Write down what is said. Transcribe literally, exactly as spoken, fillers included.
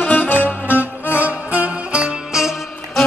(no speech)